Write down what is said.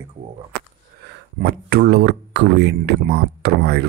പോകാം. മറ്റുള്ളവർക്ക് വേണ്ടി മാത്രമായിരുന്നു.